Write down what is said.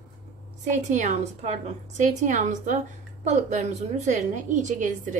Zeytinyağımızı da balıklarımızın üzerine iyice gezdirelim.